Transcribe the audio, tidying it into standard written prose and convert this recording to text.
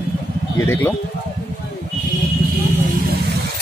ये देख लो।